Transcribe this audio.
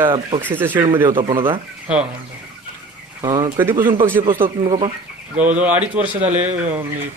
पक्षाच्या शेडमध्ये होता आपण आता. हां. कधीपासून पक्षी पोचतात तुम्ही बाबा? जवळजवळ 2.5 वर्ष झाले मी.